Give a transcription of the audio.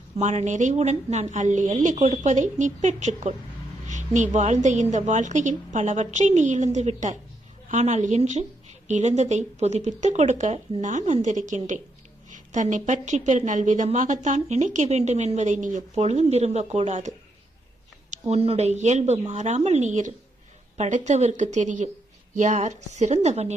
மன நிறைவுடன் நான் அள்ளி அள்ளி கொடுப்பதை நீ பெற்றுக்கொள். நீ வாழ்ந்த இந்த வாழ்க்கையில் பலவற்றை நீ இழந்து விட்டாய். ஆனால் இன்று இழந்ததை புதுப்பித்துக் கொடுக்க நான் வந்திருக்கின்றேன். தன்னை பற்றி பிறர் நல்விதமாகத்தான் நினைக்க வேண்டும் என்பதை நீ எப்பொழுதும் விரும்பக்கூடாது. உன்னுடைய இயல்பு மாறாமல் நீ இரு. படைத்தவருக்கு தெரியும் யார் சிறந்தவன்.